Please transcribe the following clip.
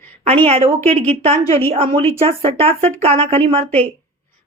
आणि ॲडव्होकेट गीतांजली अमोलीच्या सटासट कानाखाली मारते.